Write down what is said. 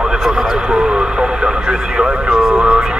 Des pas quoi, tant que c'est un QSY,